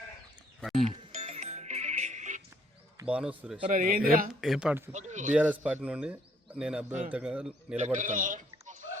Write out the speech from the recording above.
భాను సురేష్. ఏ party? BRS party నుండి నేను అభ్యర్థిగా నిలబడతాను.